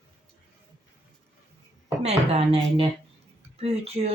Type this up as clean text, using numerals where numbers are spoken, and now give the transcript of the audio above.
Merdaneyle büyütüyorum.